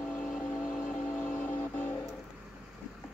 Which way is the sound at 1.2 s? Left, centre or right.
Left.